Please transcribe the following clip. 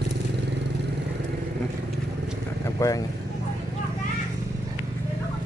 Em quay anh.